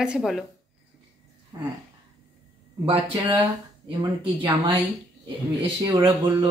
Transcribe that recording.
আছে বলো। হ্যাঁ, বাচ্চারা এমনকি জামাই এসে ওরা বলল।